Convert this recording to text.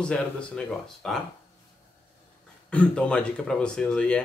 Zero desse negócio, tá? Então uma dica para vocês aí é: